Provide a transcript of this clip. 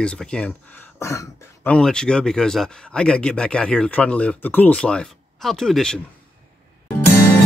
If I can. I won't let you go because I got to get back out here trying to live the coolest life. How to edition.